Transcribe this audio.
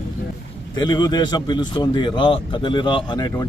తెలుగుదేశం పిలుస్తోంది రా కదలిరా అనేటువంటి.